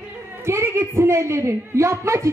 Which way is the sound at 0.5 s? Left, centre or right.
Right.